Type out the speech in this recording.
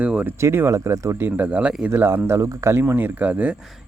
ஒரு செடி வளர்க்குற தொட்டின்றதால இதில் அந்த அளவுக்கு களிமண் இருக்காது.